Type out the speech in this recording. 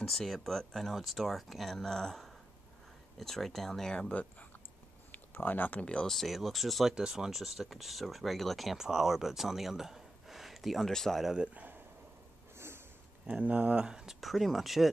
Can see it, but I know it's dark and it's right down there, but probably not going to be able to see it. It looks just like this one, just a regular Campfuller, but it's on the underside of it. And it's pretty much it.